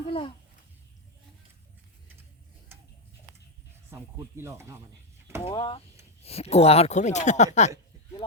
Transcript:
ไปแล้ว สำขุดกิโลเนาะมัน กลัวฮอดคุดอีก กิโล